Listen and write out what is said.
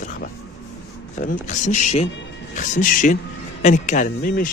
Rexbar. Ixeṣṣ neccin ad nekkar, mayemmi.